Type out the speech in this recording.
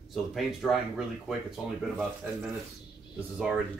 So the paint's drying really quick. It's only been about 10 minutes. This is already